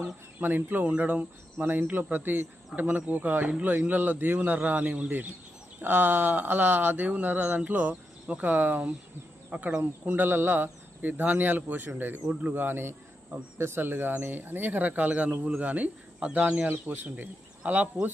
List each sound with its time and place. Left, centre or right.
0.0 s speech: right
5.8 s speech: right
10.1 s speech: right
12.3 s speech: right
12.5 s speech: right